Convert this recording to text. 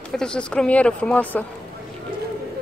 Uite ce scrumieră frumoasă!